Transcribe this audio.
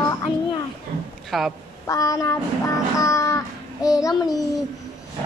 อันนี้ไง ครับ ปานาติปาตาเอรมณี